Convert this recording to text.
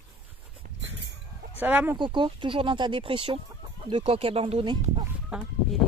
Ça va mon coco? Toujours dans ta dépression de coq abandonné, hein? Il